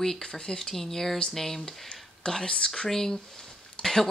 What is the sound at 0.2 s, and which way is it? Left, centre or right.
Speech, left.